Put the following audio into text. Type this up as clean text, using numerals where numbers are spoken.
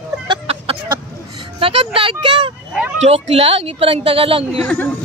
Nakandag ka. Joke lang, iparang taga lang.